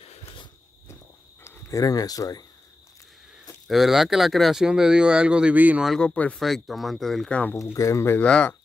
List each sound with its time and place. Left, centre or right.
1.7 s speech: left
3.6 s speech: centre
5.9 s speech: centre
6.4 s speech: centre
7.5 s speech: left
8.2 s speech: centre